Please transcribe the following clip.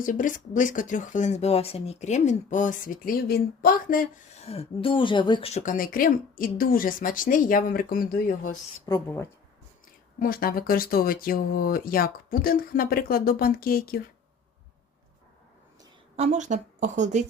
Близько 3 хвилин збивався мій крем, він посвітлів, він пахне дуже вишуканий крем і дуже смачний, я вам рекомендую його спробувати. Можна використовувати його як пудинг, наприклад, до панкейків, а можна охолодити.